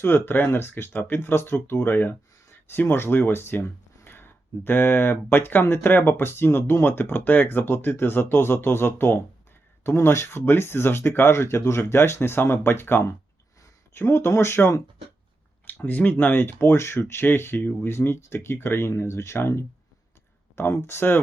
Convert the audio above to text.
Тренерський штаб, інфраструктура є, всі можливості, де батькам не треба постійно думати про те, як заплатити за то, за то, за то. Тому наші футболісти завжди кажуть, я дуже вдячний саме батькам. Чому? Тому що візьміть навіть Польщу, Чехію, візьміть такі країни, звичайні. Там все.